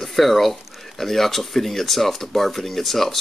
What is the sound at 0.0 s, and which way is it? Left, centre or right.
Speech, centre.